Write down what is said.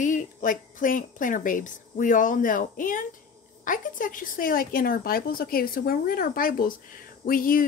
We, like planner babes, we all know, and I could actually say, like in our Bibles, okay, so when we're in our Bibles, we